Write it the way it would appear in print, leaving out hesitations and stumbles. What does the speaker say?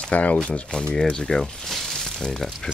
Thousands upon years ago. And he's like